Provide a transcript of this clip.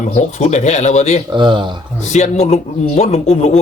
60 แท้ๆ แล้วบ่ติ เออ เซียนมุนลุมมุนลุมอุ้มลุมอุ